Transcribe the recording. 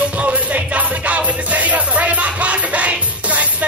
Blow to take down the guy with the city afraid of my contraband.